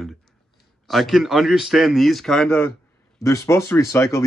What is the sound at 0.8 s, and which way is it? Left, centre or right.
Speech, centre.